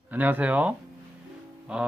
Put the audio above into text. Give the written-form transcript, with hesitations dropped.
안녕하세요.